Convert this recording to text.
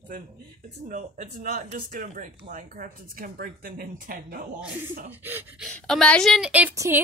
It's not just gonna break Minecraft, it's gonna break the Nintendo also. Imagine if